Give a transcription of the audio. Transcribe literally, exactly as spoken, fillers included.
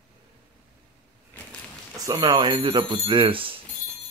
Somehow I ended up with this.